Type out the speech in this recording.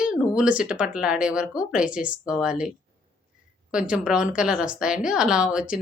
నువ్వులు చిటపటలాడే వరకు ఫ్రై చేసుకోవాలి. కొంచెం బ్రౌన్ కలర్ వస్తాయండి. అలా వచ్చిన.